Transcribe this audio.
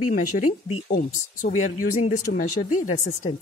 Be measuring the ohms. So we are using this to measure the resistance.